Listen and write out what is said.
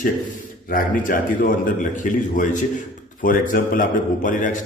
છે. રાગની જાતિ તો અંદર લખેલી જ હોય છે. ફોર એક્ઝામ્પલ, આપણે ભોપાલી રાગ.